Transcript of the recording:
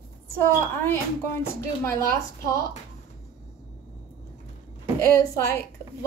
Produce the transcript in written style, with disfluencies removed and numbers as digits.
So I am going to do my last part. It's like